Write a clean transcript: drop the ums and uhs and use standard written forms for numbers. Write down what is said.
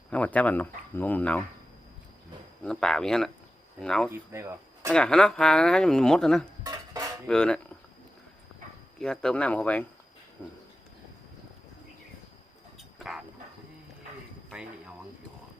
เอาว่าจับมันเนาะ นมหนาว น้ำปลามีหั่นน่ะ หนาว กินได้ก่อ นั่นกะ หั่นเนาะ ผ่านะ ให้มันหมดแล้วนะ เออ น่ะ เกียร์เติมน้ำเข้าไป การไปเอาวังเขียว